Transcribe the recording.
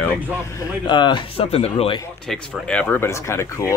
Something that really takes forever, but it's kind of cool.